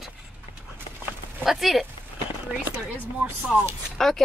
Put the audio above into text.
Let's eat it. Reese, there is more salt. Okay.